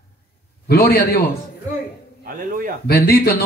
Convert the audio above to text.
Gloria a Dios. Aleluya. Bendito el nombre.